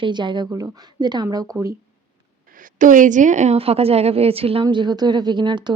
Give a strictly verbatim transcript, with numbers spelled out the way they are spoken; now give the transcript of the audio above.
সেই জায়গাগুলো, যেটা আমরাও করি। তো এই যে ফাঁকা জায়গা পেয়েছিলাম, যেহেতু এরা বিগিনার, তো।